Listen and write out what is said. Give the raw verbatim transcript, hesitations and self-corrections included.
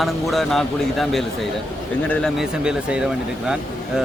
நானும் கூட நாள் கூலிக்கு தான் வேலை செய்கிறேன். எங்கடத்தில் மேசம் வேலை செய்கிறவன் இருக்கிறான்.